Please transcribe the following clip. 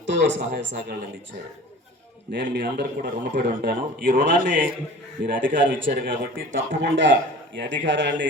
ఎంతో సహాయ సహకారాలు అందించారు. నేను మీ అందరికి కూడా రుణపడి ఉంటాను. ఈ రుణాన్ని మీరు అధికారం ఇచ్చారు కాబట్టి తప్పకుండా ఈ అధికారాన్ని.